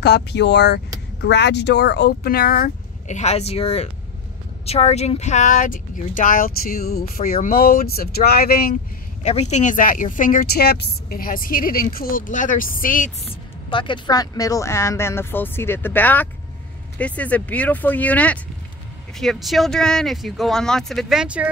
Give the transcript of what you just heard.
Up your garage door opener. It has your charging pad, your dial for your modes of driving. Everything is at your fingertips. It has heated and cooled leather seats, bucket front, middle, and then the full seat at the back. This is a beautiful unit. If you have children, if you go on lots of adventures,